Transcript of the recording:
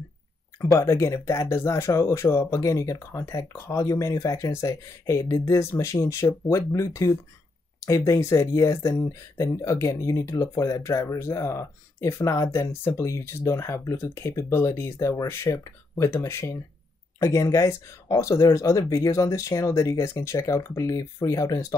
But again, if that does not show up, again, you can call your manufacturer and say, hey, did this machine ship with Bluetooth? If they said yes, then again, you need to look for that drivers. If not, then simply you just don't have Bluetooth capabilities that were shipped with the machine. Again, guys, also there's other videos on this channel that you guys can check out completely free, how to install.